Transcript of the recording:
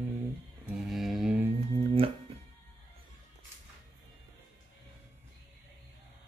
No.